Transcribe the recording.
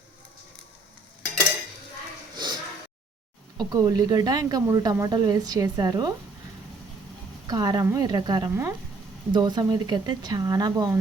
ఒక ఉల్లిగడ్డ ఇంకా 3 టమాటాలు వేసి చేశారు. కారము, ఎర్రకారము దోశ మీదకైతే చాలా బాగుంది.